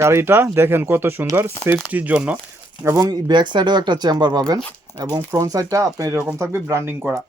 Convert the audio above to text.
আর এটা দেখেন কত সুন্দর সেফটির জন্য, এবং ব্যাক সাইডেও একটা চেম্বার পাবেন এবং ফ্রন্ট সাইডটা আপনি এরকম থাকবে ব্র্যান্ডিং করা।